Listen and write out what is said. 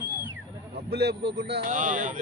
డబ్బు లేపుకోకుండా.